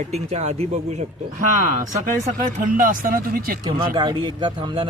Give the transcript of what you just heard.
स्टार्टिंगच्या आधी बघू शकतो. हा, सकाळी सकाळी थंड असताना तुम्ही चेक करू शकता. किंवा गाडी एकदा थांबल्यानंतर.